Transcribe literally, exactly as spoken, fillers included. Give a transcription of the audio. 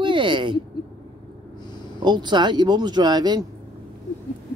Way. Hold tight, your mum's driving.